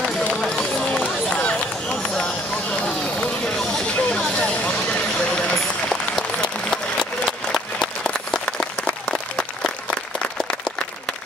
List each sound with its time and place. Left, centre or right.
0.0 s run: centre
3.2 s vehicle: centre
5.3 s run: centre
6.7 s applause: centre
8.0 s applause: centre